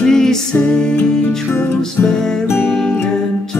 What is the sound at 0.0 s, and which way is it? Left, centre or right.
Music, centre.